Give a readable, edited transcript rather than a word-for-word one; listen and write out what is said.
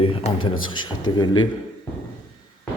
Antena çıxış xətti verilib.